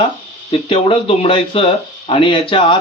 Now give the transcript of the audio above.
ते तेवढंच दुमडायचं आणि याच्या आत.